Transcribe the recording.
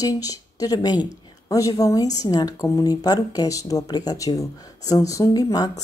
Gente, tudo bem? Hoje vou ensinar como limpar o cache do aplicativo Samsung Max.